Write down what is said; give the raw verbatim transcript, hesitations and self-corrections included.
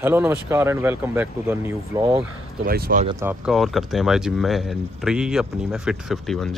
Hello नमस्कार and welcome back to the new vlog. तो भाई स्वागत है आपका और करते हैं भाई जिम में एंट्री अपनी में fit fifty one.